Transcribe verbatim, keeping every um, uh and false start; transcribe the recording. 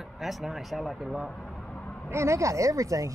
That's nice. I like it a lot. Man, they got everything.